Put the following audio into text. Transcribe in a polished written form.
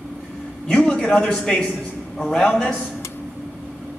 You look at other spaces around this,